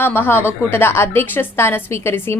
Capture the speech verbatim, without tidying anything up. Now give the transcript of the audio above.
ಮಹಾ ಒಕ್ಕೂಟದ ಅಧ್ಯಕ್ಷ ಸ್ಥಾನ ಸ್ವೀಕರಿಸಿ.